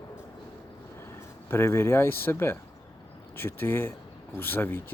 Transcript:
Перевіряй себе, чи ти у завіті.